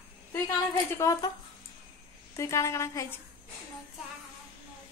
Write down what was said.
ତୁଇ କାଣା ଖାଇଛୁ କହ ତ? ତୁଇ କାଣା କାଣା ଖାଇଛୁ?